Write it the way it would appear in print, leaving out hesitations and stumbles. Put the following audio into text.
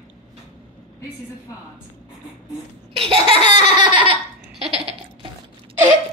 This is a fart.